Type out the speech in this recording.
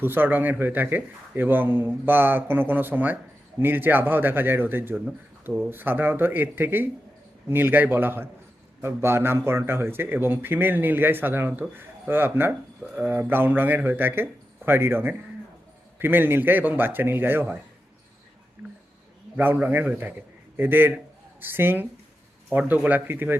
ধূসর রঙের হয়ে থাকে এবং বা কোনো কোনো সময় নীলচে আভাও দেখা যায় রোদের জন্য। তো সাধারণত এর থেকেই নীলগাই বলা হয় বা নামকরণটা হয়েছে। এবং ফিমেল নীলগাই সাধারণত আপনার ব্রাউন রঙের হয়ে থাকে, খয়েরি রঙের। ফিমেল নীলগাই এবং বাচ্চা নীলগাইও হয়, ব্রাউন রঙের হয়ে থাকে। এদের শিং অর্ধগোলাকৃতি হয়ে।